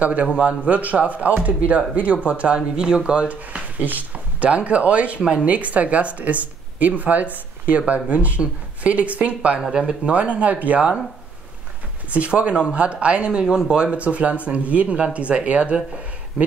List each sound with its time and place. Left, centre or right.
0.0 s speech: right
2.2 s speech: right
3.8 s a sound: right
4.5 s speech: right
9.7 s speech: right
10.1 s speech: right
12.3 s speech: right
13.9 s speech: right